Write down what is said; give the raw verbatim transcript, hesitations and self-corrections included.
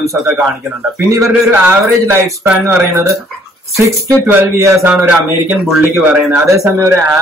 ഒക്കെ കാണിക്കുന്നുണ്ട്. പിന്നെ ഇവരുടെ ഒരു average life span എന്ന് പറയുന്നത് six to twelve years ആണ് ഒരു അമേരിക്കൻ ബുള്ളിക്ക് പറയുന്നത്. അതേസമയം ഒരു.